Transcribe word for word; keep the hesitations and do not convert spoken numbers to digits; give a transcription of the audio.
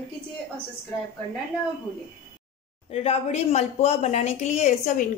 कीजिए और सब्सक्राइब करना ना भूलें। रबड़ी मलपुआ बनाने के लिए ये सब।